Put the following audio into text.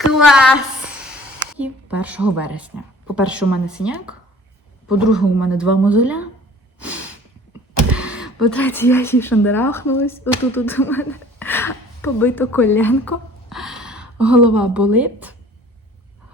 Клас! І 1 вересня. По-перше, у мене синяк, по-друге, у мене два мозоля. По-третє, я ще шандарахнулась. Отут от у мене побито коленко, голова болить.